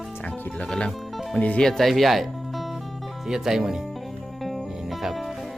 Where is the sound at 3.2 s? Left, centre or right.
Centre.